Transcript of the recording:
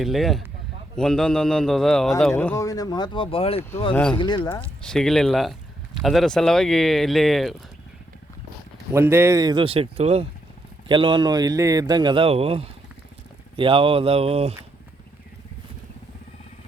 ಇಲ್ಲಿ ಒಂದೊಂದು ಒಂದೊಂದು ಅದಾವು. ನೆಲಗೋವಿನ ಮಹತ್ವ ಬಹಳ ಇತ್ತು, ಅದು ಸಿಗಲಿಲ್ಲ. ಸಿಗಲಿಲ್ಲ. ಅದರ ಸಲುವಾಗಿ ಇಲ್ಲಿ ಒಂದೇ ಇದು ಸಿಕ್ತು. ಕೆಲವೊಂದು ಇಲ್ಲಿ ಇದ್ದಂಗೆ ಅದಾವು. ಯಾವ ಅದಾವು?